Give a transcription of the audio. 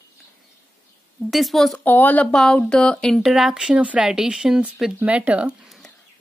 This was all about the interaction of radiations with matter.